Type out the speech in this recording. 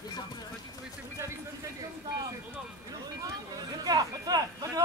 Jirka, Petře,